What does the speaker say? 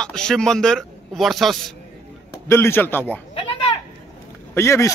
शिव मंदिर वर्सेस दिल्ली चलता हुआ, ये भी।